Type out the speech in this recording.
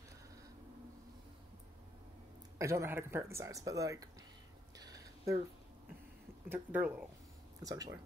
I don't know how to compare the size, but like they're little, essentially.